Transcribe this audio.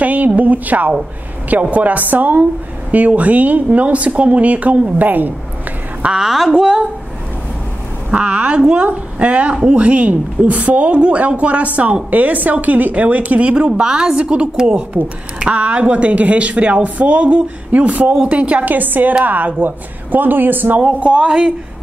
Shen Bu Chao, que é o coração e o rim não se comunicam bem. A água é o rim, o fogo é o coração. Esse é o equilíbrio básico do corpo. A água tem que resfriar o fogo e o fogo tem que aquecer a água. Quando isso não ocorre,